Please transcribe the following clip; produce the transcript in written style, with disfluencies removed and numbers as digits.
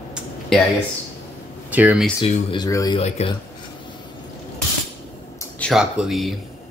Yeah, I guess tiramisu is really like a chocolatey.